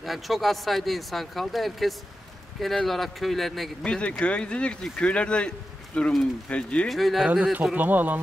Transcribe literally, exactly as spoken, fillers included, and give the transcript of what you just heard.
Yani çok az sayıda insan kaldı. Herkes genel olarak köylerine gitti. Biz de köye gidecektik. Köylerde durum feci. Herhalde Köylerde de durum toplama alanları.